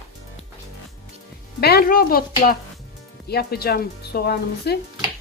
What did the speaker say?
Ben robotla yapacağım soğanımızı.